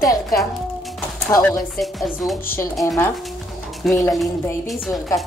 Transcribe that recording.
הערכה ההורסת הזו של אמה מללין בייבי, זו ערכת